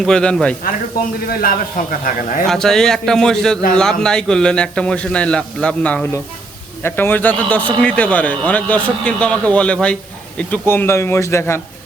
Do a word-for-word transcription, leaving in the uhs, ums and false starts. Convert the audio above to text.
করে দেন ভাই। আর একটু কম দিলে ভাই লাভের সংখ্যা থাকে না। আচ্ছা, এই একটা মহিষ যে লাভ নাই করলেন, একটা মহিষের নাই লাভ- লাভ না হলো, একটা মহিষ যাতে দর্শক নিতে পারে। অনেক দর্শক কিন্তু আমাকে বলে, ভাই একটু কম দামি মহিষ দেখান।